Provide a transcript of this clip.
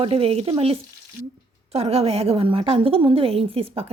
ఒకటి వేగితే మళ్ళీ త్వరగా వేగవన్నమాట. అందుకు ముందు వేయించి తీసి పక్కన.